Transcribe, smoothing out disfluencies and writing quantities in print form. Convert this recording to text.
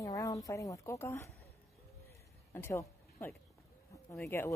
Around fighting with Coca until, like, let me get a little.